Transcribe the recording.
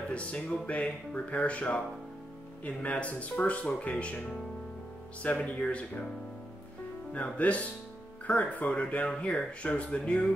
His single bay repair shop in Madson's first location 70 years ago. Now this current photo down here shows the new